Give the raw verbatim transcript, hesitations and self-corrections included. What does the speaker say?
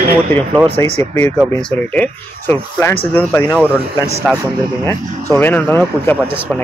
பார்க்கும்போது தெரியும் flower size எப்படி இருக்குது அப்படின்னு சொல்லிட்டு. ஸோ பிளான்ஸ் இது வந்து பார்த்தீங்கன்னா ஒரு ரெண்டு பிளான்ஸ் ஸ்டாக் வந்துருக்குங்க. ஸோ வேணுன்றவங்க குயிக்காக பர்ச்சேஸ் பண்ணி.